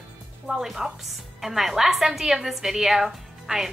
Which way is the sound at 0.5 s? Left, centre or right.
Centre.